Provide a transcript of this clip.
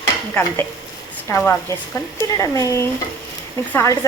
ఇంకంతే, stove off చేసుకొని తినడమే. మీకు సాల్ట్.